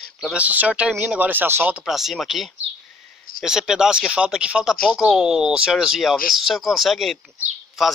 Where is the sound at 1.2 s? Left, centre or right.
Right.